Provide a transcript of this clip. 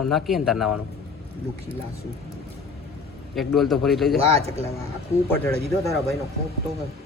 નાખીએ ને તાર નાવાનું. લુખી લાસુ. એક ડોલ તો ભરી લઈ જાય. વાહ ચકલા વાહ, આખું ઉપર ચડાવી દીધો તારા ભાઈનો કોપ તો.